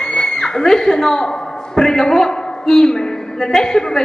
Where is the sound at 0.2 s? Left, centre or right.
Left.